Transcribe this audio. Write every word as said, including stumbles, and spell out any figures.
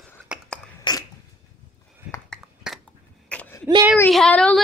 Mary had a